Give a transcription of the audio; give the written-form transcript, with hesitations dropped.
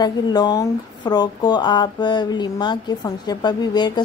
ताकि long frock को आप वलीमा के फंक्शन पर भी वेयर कर।